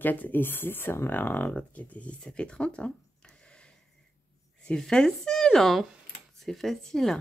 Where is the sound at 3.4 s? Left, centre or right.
Centre.